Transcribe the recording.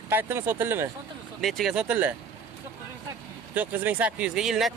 Qaytdimi, sotildimi? Sotildi. Nechaga sotildi? 9800. 9800 ga. Yil.